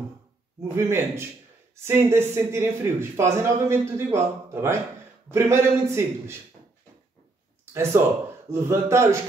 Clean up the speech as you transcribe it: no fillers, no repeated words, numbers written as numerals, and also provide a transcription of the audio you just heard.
Movimentos. Se ainda se sentirem frios, fazem novamente tudo igual, está bem? O primeiro é muito simples. É só levantar os